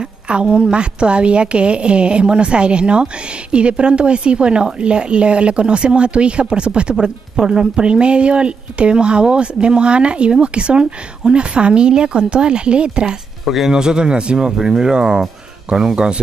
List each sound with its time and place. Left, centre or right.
0.0 s speech: right
13.7 s speech: right